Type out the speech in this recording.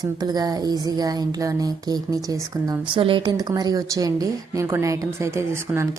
సింపుల్గా ఈజీగా ఇంట్లోనే కేక్ని చేసుకుందాం. సో లేట్ ఎందుకు మరి, వచ్చేయండి. నేను కొన్ని ఐటమ్స్ అయితే తీసుకున్నాను.